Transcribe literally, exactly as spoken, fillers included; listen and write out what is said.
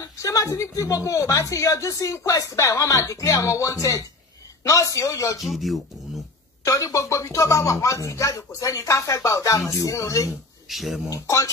Ṣé má ti ní tí gbogbo ò bá ti yọjú sí inquest báyìí, wọ́n máa declare àwọn wanted. Nọ́ọ̀sì ó yọjú. Jídé Òkúnnù. Torí gbogbo ibi tó bá wà, wọ́n á ti jáde, kò sẹ́ni tá fẹ́ gba ọ̀daràn Jídé sínú ilé. Òkúnnù ṣẹ́ mọ́.